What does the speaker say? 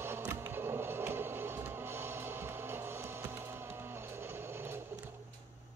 (no speech)